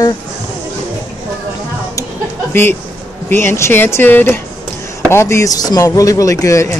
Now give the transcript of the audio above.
Be Enchanted. All these smell really, really good. And